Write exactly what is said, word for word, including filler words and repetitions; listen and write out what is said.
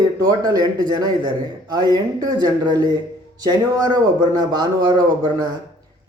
Total ಎಂಟು ಜನ ಇದ್ದಾರೆ. ಆ ಎಂಟು ಜನರಲ್ಲಿ ಶನಿವಾರ ಒಬ್ಬರನ್ನ, ಭಾನುವಾರ ಒಬ್ಬರನ್ನ.